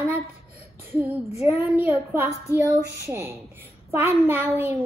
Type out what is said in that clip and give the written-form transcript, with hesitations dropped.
To journey across the ocean, find Maui.